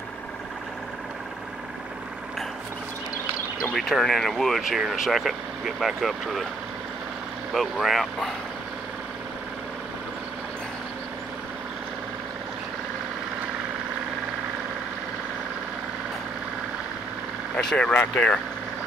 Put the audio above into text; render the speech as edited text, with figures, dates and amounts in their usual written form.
Gonna be turning in the woods here in a second. Get back up to the boat ramp. That's it right there.